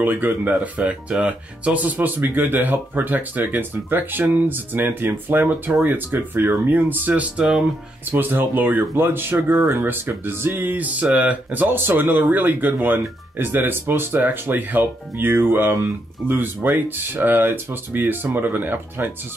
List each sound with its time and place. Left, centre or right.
0.0 s speech: right
8.1 s speech: right